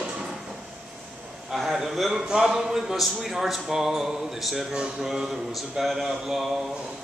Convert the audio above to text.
I had a little problem with my sweetheart's ball. They said her brother was a bad outlaw.